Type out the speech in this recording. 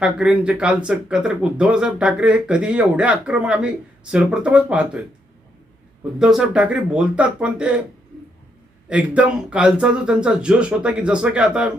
ठाकरेंचे कालचं कत्र, उद्धवसाहेब ठाकरे हे कधीही एवढे आक्रमक आम्ही सर्वप्रथमच पाहतोय. उद्धवसाहेब ठाकरे बोलतात, पण ते एकदम कालचा जो त्यांचा जोश होता की जसं की आता.